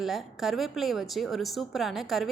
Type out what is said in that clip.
கருவேப்பிலையை வச்சு ஒரு சூப்பரான.